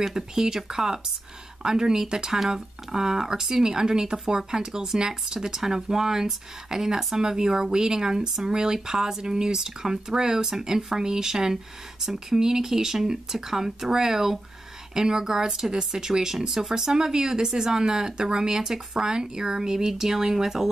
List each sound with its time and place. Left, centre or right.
0.0 s speech: centre
2.3 s speech: centre